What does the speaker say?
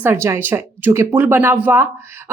સર્જાય છે. જો કે પુલ બનાવવા.